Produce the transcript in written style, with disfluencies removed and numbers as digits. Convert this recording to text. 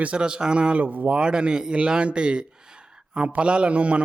విసరసానాలు వాడని ఇలాంటి ఫలాలను మనం.